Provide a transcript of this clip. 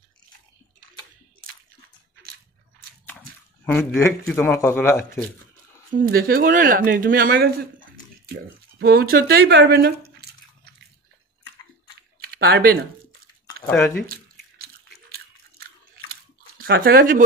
আমি দেখছি তোমার কতটা আছে। দেখে কোনো লাভ নেই, তুমি আমার কাছে পৌঁছতেই পারবে না, পারবে না। কাছাকাছি। কাছাকাছি।